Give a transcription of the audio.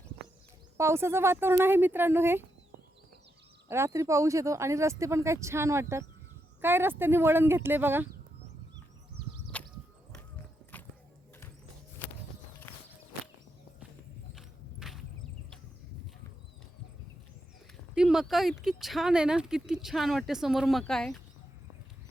पावसाचं वातावरण आहे मित्रांनो हे. रात्री पाऊस येतो आणि रस्ते पण काय छान वाटतात. काय रस्त्यांनी वळण घेतले बघा. ती मका इतकी छान आहे ना, किती छान वाटते. समोर मका आहे.